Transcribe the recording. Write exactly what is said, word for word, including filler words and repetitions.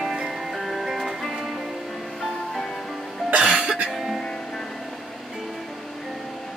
(no speech)